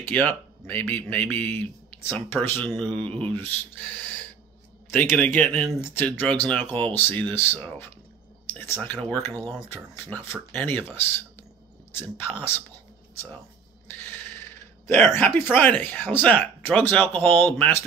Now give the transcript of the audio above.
You up. Maybe some person who's thinking of getting into drugs and alcohol will see this. So it's not going to work in the long term. Not for any of us. It's impossible. So there. Happy Friday. How's that? Drugs, alcohol, masturbation.